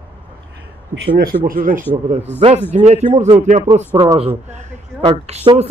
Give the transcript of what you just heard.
В общем, у меня все больше женщин попадается. Здравствуйте, меня Тимур зовут, я опрос провожу. А что вы